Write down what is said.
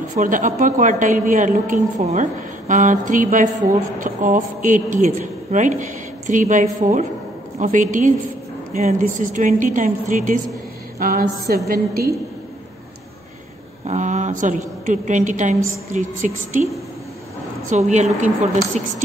For the upper quartile we are looking for 3 by 4th of 80th, right? 3 by 4 of 80th, and this is 20 times 3, it is 70, sorry, to 20 times 3, 60. So we are looking for the 60.